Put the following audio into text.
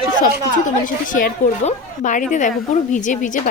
সব কিছু তোমাদের সাথে শেয়ার করব। বাড়িতে দেখো পুরো ভিজে ভিজে।